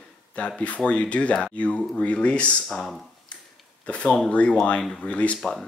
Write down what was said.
That before you do that, you release the film rewind release button.